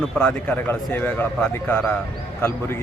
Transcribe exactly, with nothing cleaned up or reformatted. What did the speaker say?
ಪ್ರಾಧಿಕಾರಗಳ ಸೇವೆಗಳ ಪ್ರಾಧಿಕಾರ ಕಲಬುರಗಿ.